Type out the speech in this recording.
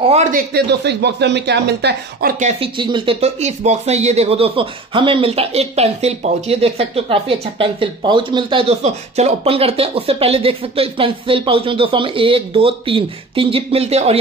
और देखते हैं दोस्तों इस बॉक्स में हमें क्या मिलता है और कैसी चीज मिलती है। तो इस बॉक्स में ये देखो दोस्तों हमें मिलता है एक पेंसिल पाउच। ये देख सकते हो काफी अच्छा पेंसिल पाउच मिलता है दोस्तों। चलो ओपन करते हैं। उससे पहले देख सकते हो इस पेंसिल पाउच में दोस्तों हमें 1 2 3 जिप मिलते हैं और।